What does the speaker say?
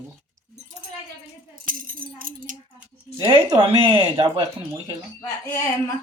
এই তো আমি যাবো এখন, মই খেলাম।